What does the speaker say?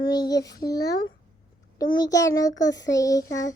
আমি গেছিলাম। তুমি কেন করছো এই কাজ?